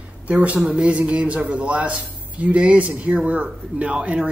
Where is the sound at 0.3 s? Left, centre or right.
Right.